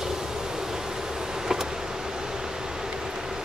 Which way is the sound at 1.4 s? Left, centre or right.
Centre.